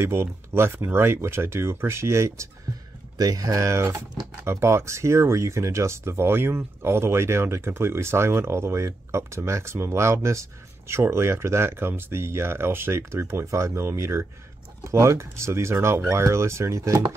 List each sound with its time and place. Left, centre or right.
0.0 s speech: right
3.2 s speech: right